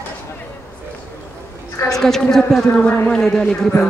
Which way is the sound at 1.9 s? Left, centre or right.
Centre.